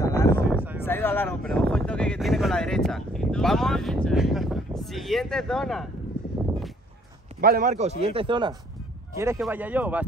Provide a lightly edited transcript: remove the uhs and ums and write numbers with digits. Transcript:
Se ha ido a largo, pero ojo el toque que tiene con la derecha. Vamos. Siguiente zona. Vale, Marco, siguiente zona. ¿Quieres que vaya yo o vas?